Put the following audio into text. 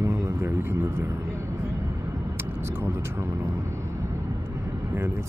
You want to live there, you can live there. It's called the Terminal. And it's